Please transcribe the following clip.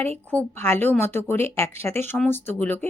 খুব ভালো মতো করে একসাথে সমস্তগুলোকে।